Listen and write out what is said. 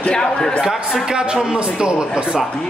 Как се качвам на стълбата са?